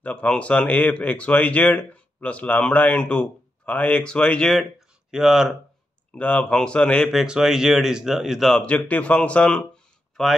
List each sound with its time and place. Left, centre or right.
0.0 s speech: left
4.7 s a sound: centre
6.1 s speech: left
7.2 s speech: centre
8.4 s speech: centre
8.6 s speech: left
10.2 s speech: centre